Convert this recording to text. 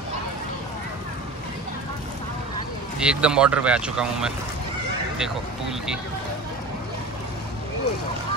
ये एकदम बॉर्डर पे आ चुका हूँ मैं, देखो पुल की।